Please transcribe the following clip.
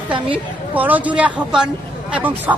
আমি করজোড়ে আহ্বান এবং।